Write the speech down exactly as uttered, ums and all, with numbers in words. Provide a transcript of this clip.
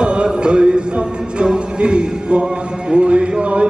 去心中牽掛，回來。